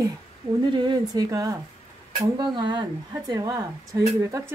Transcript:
오늘은 제가 건강한 화제와 저희 집에 깍지.